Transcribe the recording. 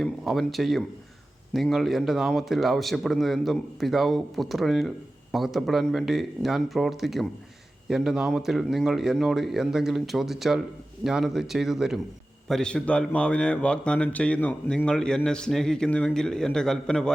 അവൻ ചെയ്യും. നിങ്ങൾ എന്റെ നാമത്തിൽ ആവശ്യപ്പെടുന്നതെന്തും പിതാവ് പുത്രനിൽ മഹത്വപ്പെടാൻ വേണ്ടി ഞാൻ പ്രവർത്തിക്കും. എന്റെ നാമത്തിൽ നിങ്ങൾ എന്നോട് എന്തെങ്കിലും ചോദിച്ചാൽ ഞാനത് ചെയ്തു തരും. പരിശുദ്ധാത്മാവിനെ വാഗ്ദാനം ചെയ്യുന്നു. നിങ്ങൾ എന്നെ സ്നേഹിക്കുന്നുവെങ്കിൽ എന്റെ കൽപ്പന.